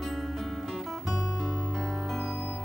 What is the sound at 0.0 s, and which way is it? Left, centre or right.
Music, centre.